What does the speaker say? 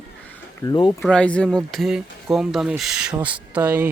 লো প্রাইসের মধ্যে কম দামে সস্তায়।